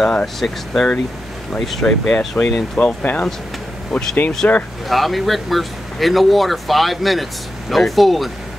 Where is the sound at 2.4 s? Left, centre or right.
Left.